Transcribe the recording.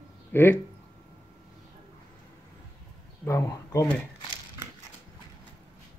¿Eh? Vamos, come.